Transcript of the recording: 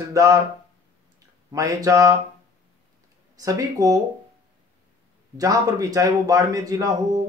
सिरदार, महेचा, सभी को जहां पर भी, चाहे वो बाड़मेर जिला हो,